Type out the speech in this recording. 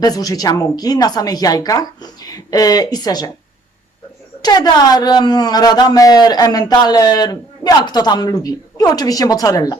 Bez użycia mąki, na samych jajkach i serze. Cheddar, radamer, emmentaler, jak to tam lubi. I oczywiście mozzarella.